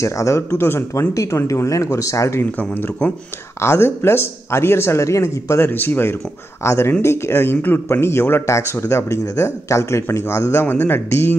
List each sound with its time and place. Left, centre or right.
0.0 s speech: left
1.1 s speech: left
2.7 s speech: left
5.7 s speech: left
6.6 s speech: left